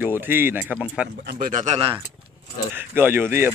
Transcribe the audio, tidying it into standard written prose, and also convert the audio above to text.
อยู่ที่ไหนครับบังฟัด อำเภอตาซาลา ก็อยู่ที่